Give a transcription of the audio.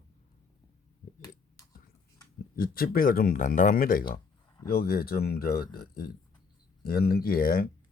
이 집게가 좀 단단합니다. 이거 여기에 좀 였는 기에.